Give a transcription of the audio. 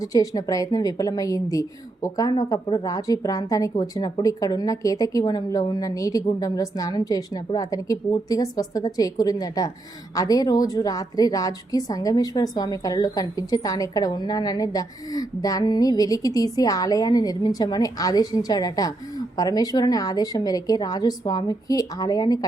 చేసిన ప్రయత్నం విఫలమయ్యింది. ఒకానొకప్పుడు రాజు ఈ ప్రాంతానికి వచ్చినప్పుడు ఇక్కడున్న కేతకీవనంలో ఉన్న నీటి గుండంలో స్నానం చేసినప్పుడు అతనికి పూర్తిగా స్వస్థత చేకూరిందట. అదే రోజు రాత్రి రాజుకి సంగమేశ్వర స్వామి కలలో కనిపించి తానిక్కడ ఉన్నానని, దాన్ని వెలికి తీసి ఆలయాన్ని నిర్మించమని ఆదేశించాడట. పరమేశ్వరుని ఆదేశం మేరకే రాజు స్వామికి ఆలయాన్ని.